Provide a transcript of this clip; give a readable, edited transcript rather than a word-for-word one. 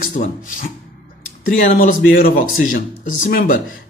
Sixth one, three anomalous behavior of oxygen. Remember,